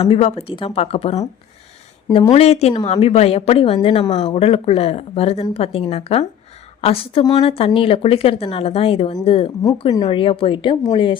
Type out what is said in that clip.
Amoeba பற்றி தான் பார்க்க போகிறோம். இந்த மூளையை தின்னும் அமீபா எப்படி வந்து நம்ம உடலுக்குள்ளே வருதுன்னு பார்த்தீங்கன்னாக்கா, அசுத்தமான தண்ணியில் குளிக்கிறதுனால தான் இது வந்து மூக்கின் வழியாக போயிட்டு மூளையை